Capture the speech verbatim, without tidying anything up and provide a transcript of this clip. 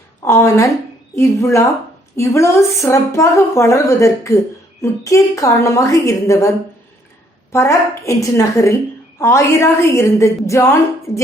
ஆனால் இவ்விழா இவ்வளவு சிறப்பாக வளர்வதற்கு முக்கிய காரணமாக இருந்தவர் பராக் என்ற நகரில் ஆயராக இருந்த ஜான்.